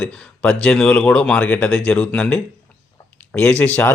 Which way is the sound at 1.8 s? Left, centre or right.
Centre.